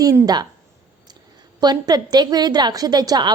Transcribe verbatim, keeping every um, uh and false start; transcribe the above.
तीनदा. पण प्रत्येक वेळी द्राक्ष त्याच्या.